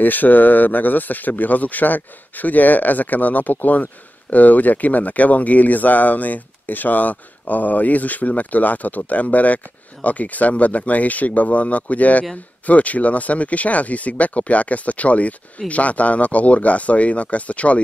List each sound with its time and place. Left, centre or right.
0.0 s speech: left